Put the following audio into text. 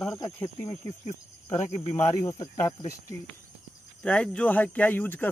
अरहर का खेती में किस किस तरह की बीमारी हो सकता है, पेस्टिसाइड जो है क्या यूज कर।